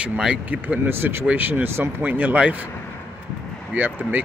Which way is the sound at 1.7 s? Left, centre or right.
Right.